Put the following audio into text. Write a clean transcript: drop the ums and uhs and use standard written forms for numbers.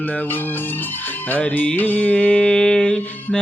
ಹರಿಯೇ.